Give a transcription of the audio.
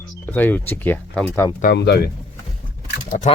कसा येऊ चिक्या? थांब थांब थांब, जाऊया. थांब.